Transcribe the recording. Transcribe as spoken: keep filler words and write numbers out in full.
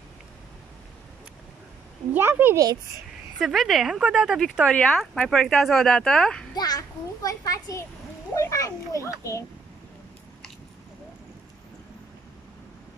Ia vedeți! Se vede! Încă o dată, Victoria! Mai proiectează o dată? Da, acum voi face mult mai multe.